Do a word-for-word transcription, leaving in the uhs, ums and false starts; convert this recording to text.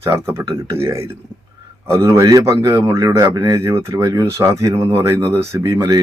ചാർത്തപ്പെട്ട് കിട്ടുകയായിരുന്നു. അതൊരു വലിയ പങ്ക് മുരളിയുടെ അഭിനയ ജീവിതത്തിൽ വലിയൊരു സ്വാധീനമെന്ന് പറയുന്നത് സിബി മലയിൽ.